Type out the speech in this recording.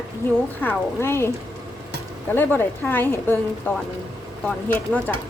หิวข้าวไง ก็เลยบ่ได้ถ่ายให้เบิ่งตอนเฮ็ดเนาะจ้ะ